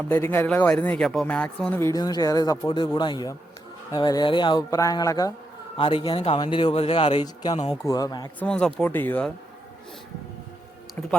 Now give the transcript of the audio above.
അപ്ഡേറ്റും കാര്യങ്ങളൊക്കെ വരുന്നതായിരിക്കും. അപ്പോൾ മാക്സിമം ഒന്ന് വീഡിയോ ഒന്ന് ഷെയർ ചെയ്ത് സപ്പോർട്ട് ചെയ്ത് കൂടാൻ നിൽക്കുക. വിലയേറിയ അഭിപ്രായങ്ങളൊക്കെ അറിയിക്കാനും കമൻറ്റ് രൂപത്തിലൊക്കെ അറിയിക്കാൻ നോക്കുക. മാക്സിമം സപ്പോർട്ട് ചെയ്യുക. ഇത്.